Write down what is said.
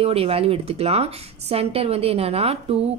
உடைய வேல்யூ எடுத்துக்கலாம். சென்டர் வந்து என்னன்னா 2,